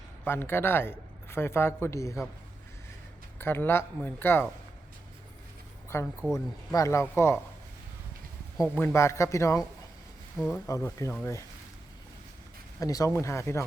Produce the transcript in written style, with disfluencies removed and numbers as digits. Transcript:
ปั่นก็ได้ไฟฟ้าก็ดีครับ คันละ19,000คันคูณบ้านเราก็60,000 บาทครับพี่น้อง โอ้ยเอารถพี่น้องเลย อันนี้25,000พี่น้อง